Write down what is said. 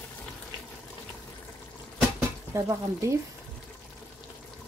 دابا غنضيف.